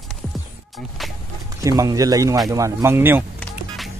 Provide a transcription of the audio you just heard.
ꯁꯤ ꯃꯪꯁꯦ ꯂꯩ ꯅꯨꯡꯉꯥꯏꯗꯧ ꯃꯥꯜꯂꯦ꯫ ꯃꯪꯅꯦ ꯌꯦꯡꯉꯨ꯫